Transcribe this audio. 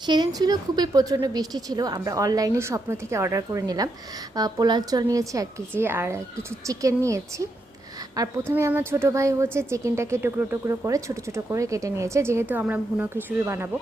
সেদিন ছিল খুবই প্রচণ্ড বৃষ্টি ছিল। আমরা অনলাইনে স্বপ্ন থেকে অর্ডার করে নিলাম। পোলার চাল নিয়েছি 1 কেজি আর কিছু চিকেন নিয়েছি। আর প্রথমে আমার ছোটো ভাই হচ্ছে চিকেনটাকে টুকরো টুকরো করে ছোটো ছোটো করে কেটে নিয়েছে, যেহেতু আমরা ভুনা খিচুড়ি বানাবো।